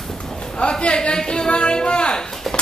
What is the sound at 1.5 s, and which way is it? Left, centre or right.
Music, left.